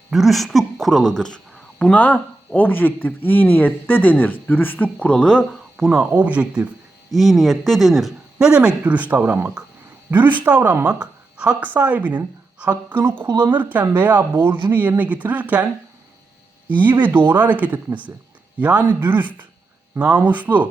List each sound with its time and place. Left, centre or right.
0.1 s a woman's voice: centre
5.8 s speech: centre
6.1 s speech: centre
7.1 s a woman's voice: centre; by 12.7 s right
12.7 s speech: right
13.2 s speech: right
13.5 s speech: right
16.6 s speech: right